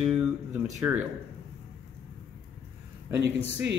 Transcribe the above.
To the material. And you can see